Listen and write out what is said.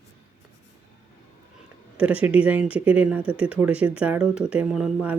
तर असे डिझाईनचे केले ना तर ते थोडेसे जाड होत होते, म्हणून मग.